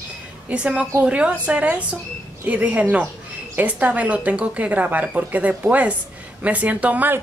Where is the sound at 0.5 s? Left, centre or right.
Centre.